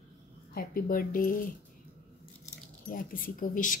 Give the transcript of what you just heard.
Happy birthday या किसी को विश।